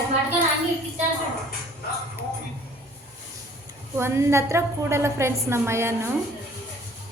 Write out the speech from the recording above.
ಒಂದು ಹತ್ರ ಕೂಡಲ್ಲ ಫ್ರೆಂಡ್ಸ್ ನಮ್ಮ ಅಯ್ಯನು.